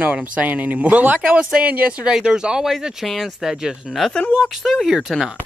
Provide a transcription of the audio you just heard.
Know what I'm saying anymore. But like I was saying yesterday, there's always a chance that just nothing walks through here tonight.